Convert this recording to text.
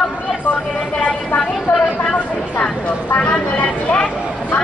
Porque desde el ayuntamiento lo estamos evitando, pagando el alquiler.